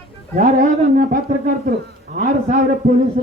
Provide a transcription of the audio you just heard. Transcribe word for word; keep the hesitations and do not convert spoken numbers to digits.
ಯಾರು ಯಾವ್ದನ್ನ ಪತ್ರಕರ್ತರು ಆರು ಸಾವಿರ ಪೊಲೀಸರು.